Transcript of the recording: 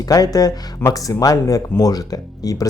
Тікайте максимально як можете. І при